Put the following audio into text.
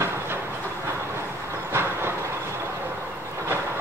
(no speech)